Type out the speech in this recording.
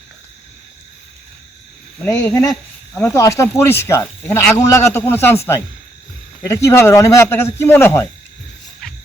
মানে এখানে আমরা তো আসলাম পরিষ্কার, এখানে আগুন লাগার তো কোনো চান্স নাই। এটা কিভাবে রনি ভাই, আপনার কাছে কি মনে হয়?